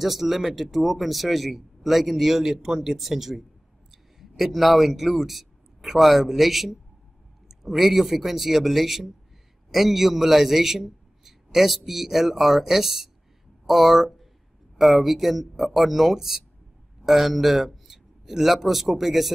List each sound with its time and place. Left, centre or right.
0.0 s a man's voice: centre
3.9 s a sound: centre
4.5 s a man's voice: centre